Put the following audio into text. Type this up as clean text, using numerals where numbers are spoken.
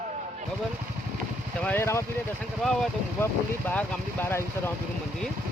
બરાબર. તમારે રામાપીરે દર્શન કરવા હોય તો મુબાપુરની બહાર, ગામની બહાર આવ્યું છે રામાપીરનું મંદિર.